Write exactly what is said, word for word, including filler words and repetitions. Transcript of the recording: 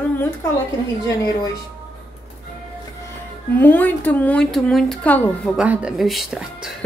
Muito calor aqui no Rio de Janeiro hoje. Muito, muito, muito calor. Vou guardar meu extrato.